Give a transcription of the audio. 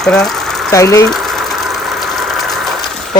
আপনারা চাইলেই।